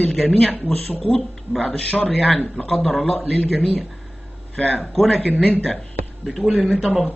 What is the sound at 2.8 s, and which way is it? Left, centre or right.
Speech, centre.